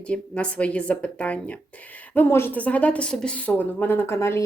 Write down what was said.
На свої запитання. Ви можете загадати собі сон. В мене на каналі.